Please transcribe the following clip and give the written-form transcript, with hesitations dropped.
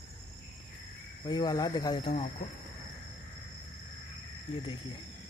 वही वाला दिखा देता हूँ आपको। ये देखिए।